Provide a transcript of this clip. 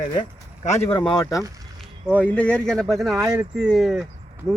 இது காஞ்சிபுரம் மாவட்டம். இந்த ஏரிக்கரையில் பார்த்தீங்கன்னா 1100.